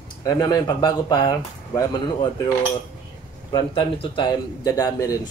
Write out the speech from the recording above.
Alam naman yung pagbago pa, wala manonood, pero from time to time, dadami rin.